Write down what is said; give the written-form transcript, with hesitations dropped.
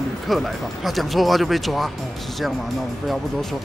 旅客来吧，怕讲错话就被抓哦，是这样吗？那我们废话不多说。